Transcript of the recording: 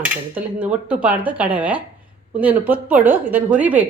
ಮಾಡ್ತೇನೆ. ತಲೆ ಒಟ್ಟು ಪಾಡ್ದು ಕಡವೆ. ಒಂದೇನು ಪೊತ್ಪೊಡು, ಇದನ್ನು ಹುರಿಬೇಕು.